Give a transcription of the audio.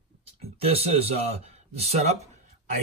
This is the setup. I